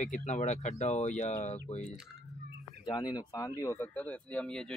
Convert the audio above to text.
कितना बड़ा खड्डा हो या कोई जानी नुकसान भी हो सकता है, तो इसलिए हम ये जो।